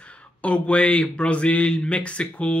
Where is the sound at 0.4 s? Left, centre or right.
Left.